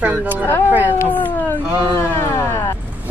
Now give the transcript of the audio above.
From The Little Prince. Oh, yeah.